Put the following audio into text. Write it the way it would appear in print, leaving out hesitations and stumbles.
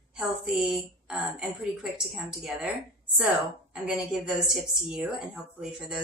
healthy, and pretty quick to come together. So I'm going to give those tips to you, and hopefully for those